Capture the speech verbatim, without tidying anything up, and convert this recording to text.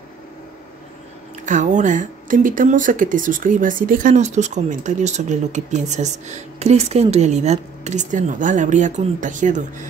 Ahora te invitamos a que te suscribas y déjanos tus comentarios sobre lo que piensas. ¿Crees que en realidad Christian Nodal habría contagiado?